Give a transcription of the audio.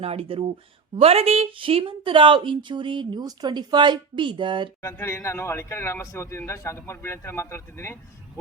ಮಾತನಾಡಿದರು. ವರದಿ ಶ್ರೀಮಂತರಾವ್ ಇಂಚೂರಿ, ನ್ಯೂಸ್ 25, ಬೀದರ್. ಅಂತೇಳಿ ನಾನು ಹಳಿಕಲ್ ಗ್ರಾಮಸ್ಥರ ವತಿಯಿಂದ ಶಾಂತಕುಮಾರ್ ಬೀಳ್ ಅಂತೇಳಿ ಮಾತಾಡ್ತಿದ್ದೀನಿ.